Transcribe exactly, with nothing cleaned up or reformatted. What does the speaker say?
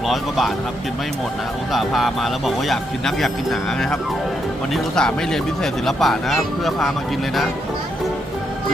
ร้อยกว่าบาทนะครับ กินไม่หมดนะอุตส่าห์พามาแล้วบอกว่าอยากกินนักอยากกินหนานะครับ วันนี้อุตส่าห์ไม่เรียนพิเศษศิลปะนะ เพื่อพามากินเลยนะ